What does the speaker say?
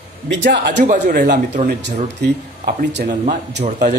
બીજા આજુબાજુ રહેલા મિત્રોને જરૂરથી આપણી ચેનલમાં જોડતા જજો.